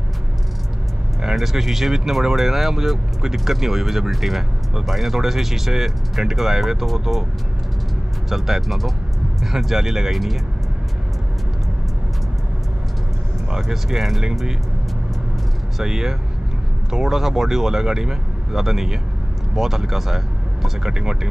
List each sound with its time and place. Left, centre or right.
1.2 s speech: centre
8.3 s speech: centre
13.5 s speech: centre
15.8 s speech: centre